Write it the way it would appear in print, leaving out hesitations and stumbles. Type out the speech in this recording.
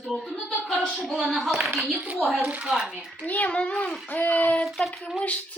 Ну так хорошо было на голове, не трогай руками. Ні, маму, так ми ж.